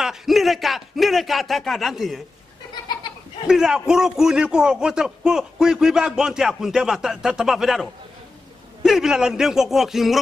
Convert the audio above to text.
Ne le k'a ta k'a dan ten ye. Bilakoro ko ni ko i b'a gbɔn ten a kun tɛ ma taba fɛda dɔ. Ne bila la n den kɔ k'i muru.